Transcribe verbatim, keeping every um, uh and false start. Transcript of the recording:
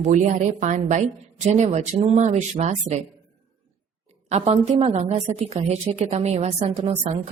બોલ્યા રે પાનબાઈ, જેને વચનુમાં વિશ્વાસ રે. આ પંક્તિમાં ગંગા સતી કહે છે કે તમે એવા સંતનો સંગ.